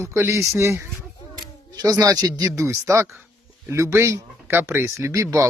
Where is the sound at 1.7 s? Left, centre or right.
Right.